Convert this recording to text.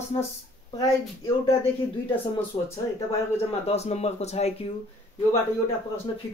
प्रश्न प्राय एउटादेखि दुईटासम्म सोध्छ है। तपाईँहरूको जम्मा 10 नम्बरको छ आइक्यू, योबाट एउटा प्रश्न फिक्स।